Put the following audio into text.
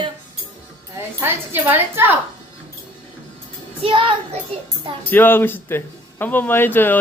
에이, 사진 찍지 말했죠? 지워하고 싶다. 지워하고 싶대. 한 번만 해줘요.